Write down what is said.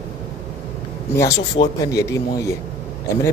Nea asɔfoɔ pɛ na yɛde mo yɛ. Mmerɛ.